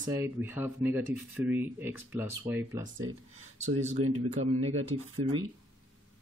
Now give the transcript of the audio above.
Side we have negative 3x plus y plus z. So this is going to become negative 3.